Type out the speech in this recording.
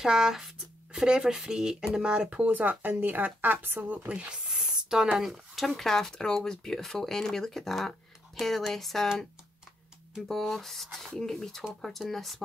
Craft Forever Free in the Mariposa, and they are absolutely stunning. Trimcraft are always beautiful anyway. Look at that. Pearlescent, embossed. You can get me toppers in this one.